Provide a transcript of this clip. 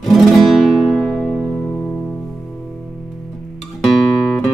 (no speech)